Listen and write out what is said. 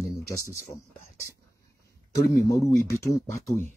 Nínú justice for Mohbad, torí mi mọ́rú ibi tó ń pa tó yẹn.